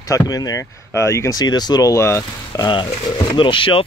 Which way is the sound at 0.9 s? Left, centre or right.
Left.